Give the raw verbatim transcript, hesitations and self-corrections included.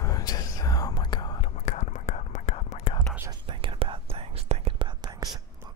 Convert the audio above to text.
Just, oh my god, oh my god, oh my god, oh my god, oh my god. I was just thinking about things, thinking about things. Look.